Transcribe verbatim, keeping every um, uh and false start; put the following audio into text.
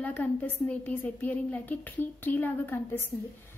ఎలా కనిపిస్తుంది? It is appearing like a tree tree లాగా కనిపిస్తుంది.